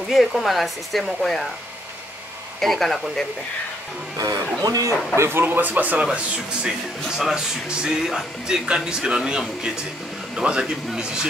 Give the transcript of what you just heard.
Ou bien ekóma na système moko ya eleka na kondembe. Omoni, baevoloko basi basala basuccès, basala succès, ateka disque na ndenge ya moke te. Donc bazalaki musicien.